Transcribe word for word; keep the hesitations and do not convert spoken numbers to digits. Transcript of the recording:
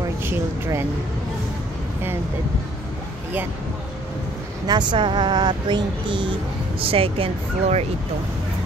For children. And, ayan. Nasa twenty-second floor ito.